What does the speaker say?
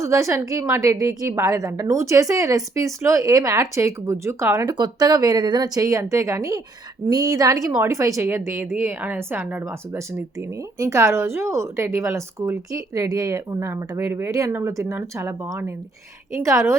సుదర్శన్కి, మా టెడ్డీకి బాలేదంట. నువ్వు చేసే రెసిపీస్లో ఏం యాడ్ చేయకు బుజ్జు. కావాలంటే కొత్తగా వేరేది ఏదైనా చెయ్యి, అంతేగాని నీ దానికి మోడిఫై చెయ్యొద్దు ఏది అనేసి అన్నాడు మా సుదర్శన్ తిని. ఇంకా ఆ రోజు టెడ్డీ వాళ్ళ స్కూల్కి రెడీ అయ్యి ఉన్నాననమాట. వేడి వేడి అన్నంలో తిన్నాను, చాలా బాగుండింది. ఇంకా ఆ రోజు.